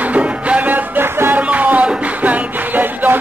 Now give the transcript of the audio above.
و مثل سرمار مندیلش.